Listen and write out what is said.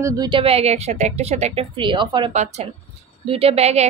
দুইটা ব্যাগ একসাথে, একটার সাথে একটা ফ্রি অফারে পাচ্ছেন। দুইটা ব্যাগ।